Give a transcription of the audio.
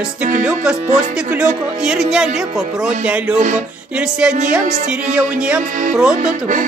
Stikliukas po stikliuko ir neliko proteliuko. Ir seniems, ir jauniems proto trūko.